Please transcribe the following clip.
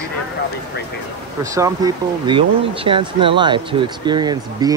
For some people, the only chance in their life to experience being